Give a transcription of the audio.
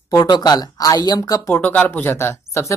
Protocol, IM का protocol पूछा था। सबसे।